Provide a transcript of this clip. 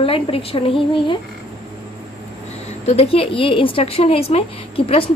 Online परीक्षा नहीं हुई है। तो देखिए ये इंस्ट्रक्शन है इसमें कि प्रश्न।